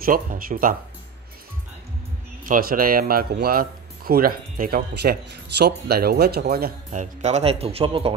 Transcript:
Xốp hàng sưu tầm. Rồi sau đây em cũng khui ra thì các bác cùng xem, xốp đầy đủ hết cho các bác nha. Các bác thấy thùng xốp nó còn.